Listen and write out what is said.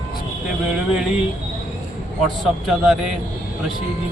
ते वेळोवेळी व्हॉट्सअपच्याद्वारे प्रसिद्धी.